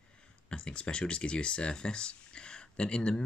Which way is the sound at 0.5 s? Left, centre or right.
Left.